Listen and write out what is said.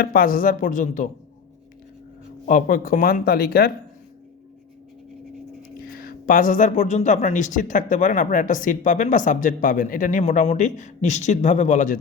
5000 পর্যন্ত, অপেক্ষমান তালিকার 5000 পর্যন্ত আপনারা নিশ্চিত থাকতে পারেন আপনারা একটা সিট পাবেন বা সাবজেক্ট পাবেন। এটা নিয়ে মোটামুটি নিশ্চিতভাবে বলা যেতে।